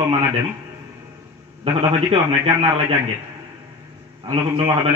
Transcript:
Mën a dem dafa njëkk wax ne gànnaar la jànge. Am na fu mu wax.